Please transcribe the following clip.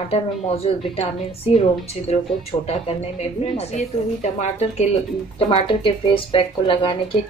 टमाटर में मौजूद विटामिन सी रोम छिद्रों को छोटा करने में भी मदद। ये तो हुई टमाटर के फेस पैक को लगाने के।